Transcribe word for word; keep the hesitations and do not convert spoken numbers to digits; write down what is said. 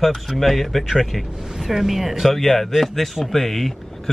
Purposely made it a bit tricky. Throw me in it. So yeah, this this will be, because